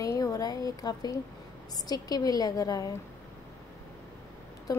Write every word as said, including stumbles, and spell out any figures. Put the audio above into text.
नहीं हो रहा है, ये काफ़ी स्टिकी भी लग रहा है। तो।